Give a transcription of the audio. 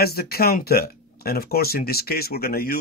As the counter. And of course, in this case, we're going to